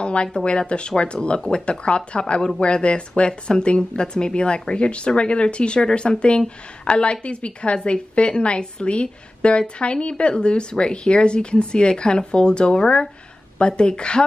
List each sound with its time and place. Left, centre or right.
0.0 s a woman's voice: left